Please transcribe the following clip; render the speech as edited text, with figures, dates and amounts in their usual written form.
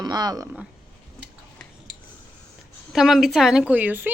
Ağlama. Tamam, bir tane koyuyorsun.